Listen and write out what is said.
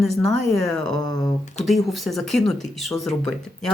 Не знає, куди його все закинути і що зробити. Я